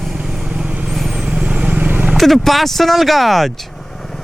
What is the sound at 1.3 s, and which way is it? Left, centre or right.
Vehicle, right.